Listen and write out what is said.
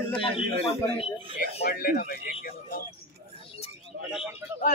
एक पॉइंट लेना भाई, एक।